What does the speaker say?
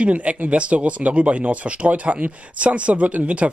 Ecken Westeros und darüber hinaus verstreut hatten. Sansa wird in Winterfell